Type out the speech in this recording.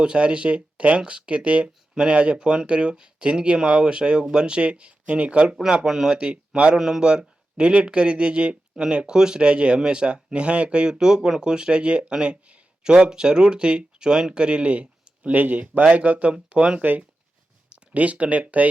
સારી છે. Thanks કે તે મને આજે ફોન કર્યો. જિંદગીમાં આવો સહયોગ બનશે એની કલ્પના પણ નહોતી. મારો નંબર ડિલીટ કરી દેજે અને ખુશ રહેજે હંમેશા. નેહાએ કહ્યું, તું પણ ખુશ રહેજે અને જોબ જરૂરથી જોઈન કરી લેજે. બાય ગૌતમ. ફોન કહી ડિસ્કનેક્ટ થઈ.